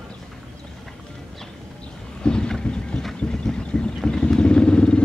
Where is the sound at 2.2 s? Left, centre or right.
Centre.